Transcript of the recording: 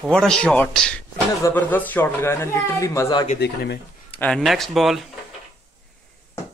What a shot, इतना जबरदस्त shot लगाया ना, लिटरली मजा आ गया देखने में। And next ball.